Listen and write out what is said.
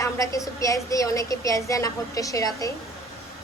আমরা কিছু পেঁয়াজ দিই, অনেকে পেঁয়াজ দেয় না হট্টে সেরাতে।